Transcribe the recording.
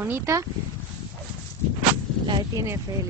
Bonita. La tiene Félix.